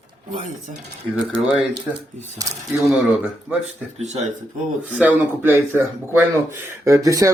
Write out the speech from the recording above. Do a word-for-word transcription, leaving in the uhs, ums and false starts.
Закривається. І закривається. І все. І воно робить. Бачите? Включається провод. Все воно купляється буквально е, дешевше.